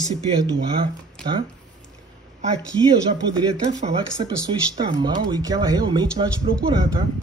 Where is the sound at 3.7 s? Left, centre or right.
Centre.